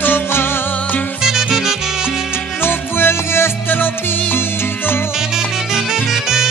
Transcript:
Más. No cuelgues, te lo pido.